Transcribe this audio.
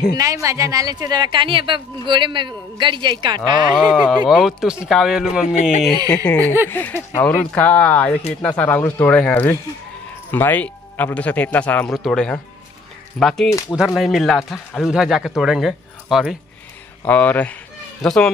नहीं मजा ना ले चुरा कानी अब गोड़े में गड़ जाई कांटा। हाँ, बहुत तू सिखावेलू मम्मी। अमरूद खा, देखिए इतना सारा अमरूद तोड़े हैं अभी भाई, आप लोग देख सकते हैं इतना सारा अमरूद तोड़े हैं। बाकी उधर नहीं मिल रहा था, अभी उधर जाके तोड़ेंगे। और दोस्तों।